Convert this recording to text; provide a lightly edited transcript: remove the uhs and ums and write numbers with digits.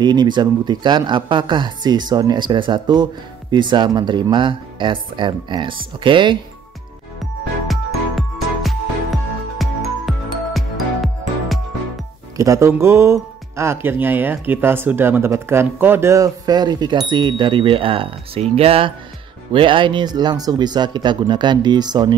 Ini bisa membuktikan apakah si Sony Xperia 1 bisa menerima SMS. Oke. Kita tunggu. Akhirnya ya, kita sudah mendapatkan kode verifikasi dari WA, sehingga WA ini langsung bisa kita gunakan di Sony.